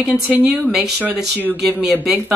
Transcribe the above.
Continue, make sure that you give me a big thumbs